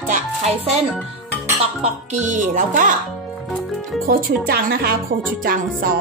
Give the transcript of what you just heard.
จะใช้เส้น ต็อกบกกีแล้วก็ โคชูจังนะคะโคชูจังซอ